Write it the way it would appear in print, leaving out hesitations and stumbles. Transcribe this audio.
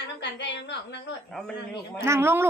นั่งนำกันใกล้น้องๆ นั่งโลด เอามันลุกมา นั่งลงลูก